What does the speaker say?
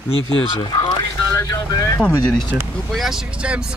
Nie wierzę. Skąd wiedzieliście? No bo ja się chciałem.